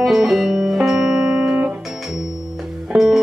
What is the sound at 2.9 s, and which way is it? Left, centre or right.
Music, right.